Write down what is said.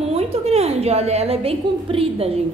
Muito grande, olha, ela é bem comprida, gente.